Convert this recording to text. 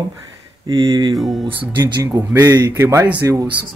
E os Dindim Gourmet, e quem mais? E os